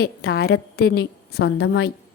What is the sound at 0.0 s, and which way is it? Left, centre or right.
A woman's voice, left.